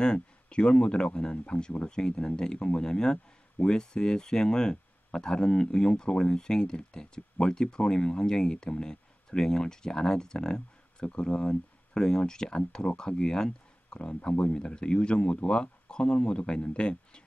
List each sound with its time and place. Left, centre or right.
0.0 s speech: centre